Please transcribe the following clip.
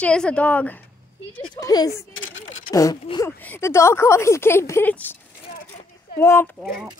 Shit, it's a dog. He just told pissed. The dog called me gay bitch. Womp womp.